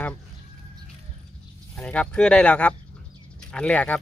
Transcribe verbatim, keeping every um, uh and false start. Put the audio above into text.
ครับ อันนี้ครับคือได้แล้วครับ อันแรกครับ